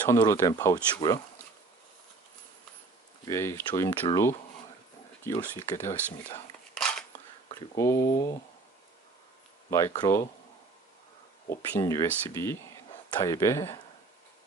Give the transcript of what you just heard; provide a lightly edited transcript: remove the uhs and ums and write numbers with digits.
천으로 된 파우치고요. 위에 조임줄로 끼울 수 있게 되어 있습니다. 그리고 마이크로 5핀 USB 타입의.